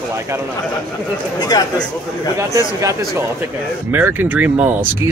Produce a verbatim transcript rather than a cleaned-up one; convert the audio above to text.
Like, I don't know. We got this. We got this. We got this goal. I'll take care of it. American Dream Mall, ski.